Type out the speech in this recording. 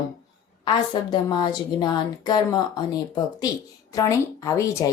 આ શબ્દમાં જ જ્ઞાન, કર્મ અને ભક્તિ ત્રણેય આવી જાય.